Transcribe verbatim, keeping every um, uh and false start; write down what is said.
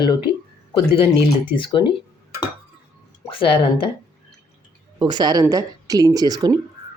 లోకి కొద్దిగా నీళ్ళు తీసుకొని ఒకసారి అంతా ఒకసారి అంతా క్లీన్ చేసుకొని.